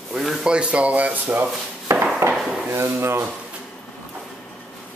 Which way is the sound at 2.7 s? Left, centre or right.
Right.